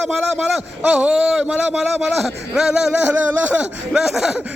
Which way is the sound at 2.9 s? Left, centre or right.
Centre.